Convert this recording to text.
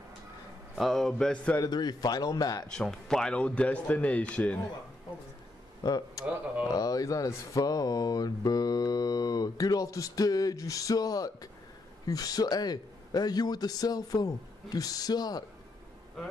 Uh-oh, best 2 out of 3 final match on Final Destination. Hold on, hold on. Uh-oh. Oh, he's on his phone. Boo. Get off the stage, you suck. You suck. Hey, you with the cell phone. You suck.